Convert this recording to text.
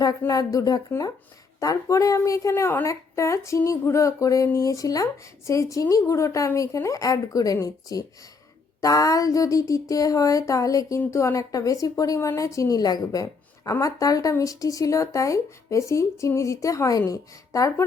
ঢাকনা, দু ঢাকনা। তারপরে আমি এখানে অনেকটা চিনি গুঁড়ো করে নিয়েছিলাম, সেই চিনি গুঁড়োটা আমি এখানে অ্যাড করে নিচ্ছি। তাল যদি তিতে হয় তাহলে কিন্তু অনেকটা বেশি পরিমাণে চিনি লাগবে। আমার তালটা মিষ্টি ছিল, তাই বেশি চিনি দিতে হয়নি। তারপর।